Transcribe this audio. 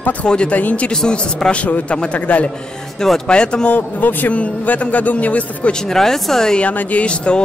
Подходят, они интересуются, спрашивают там и так далее. Вот, поэтому, в общем, в этом году мне выставка очень нравится, и я надеюсь, что